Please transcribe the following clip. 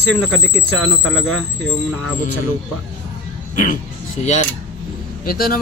Kasi yung nakadikit sa ano talaga, yung naabot sa lupa. So yan. Ito naman.